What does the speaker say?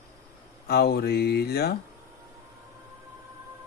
A orelha.